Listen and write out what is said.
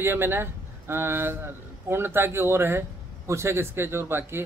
ये मैंने पूर्णता की ओर है, कुछ एक स्केच और बाकी।